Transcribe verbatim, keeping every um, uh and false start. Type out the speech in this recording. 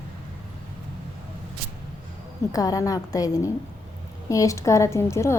ಖಾರನ ಹಾಕ್ತಾಯಿದ್ದೀನಿ. ನೀವು ಎಷ್ಟು ಖಾರ ತಿಂತೀರೋ.